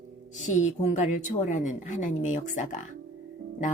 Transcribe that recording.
시 공간을 초월하는 하나님의 역사가.